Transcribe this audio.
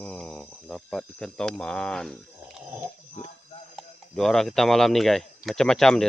Oh, dapat ikan toman. Juara kita malam ni guys. Macam-macam dia.